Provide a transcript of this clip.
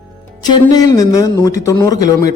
ചെന്നൈയിൽ നിന്ന് 190 കിലോമീറ്റർ.